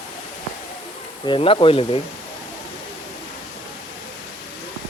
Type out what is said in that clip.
இது என்ன கோயில் இது?